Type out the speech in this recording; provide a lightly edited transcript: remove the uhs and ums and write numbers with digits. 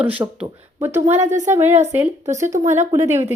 करू शकतो. मग तुम्हाला जसा वेळ असेल तसे तुम्हाला कुलदेवतेची.